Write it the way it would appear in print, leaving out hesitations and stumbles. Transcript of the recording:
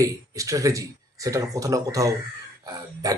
Strategy, সেটার কোথাও না কোথাও।